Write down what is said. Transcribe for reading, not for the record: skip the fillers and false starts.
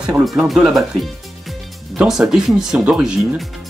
Faire le plein de la batterie. Dans sa définition d'origine,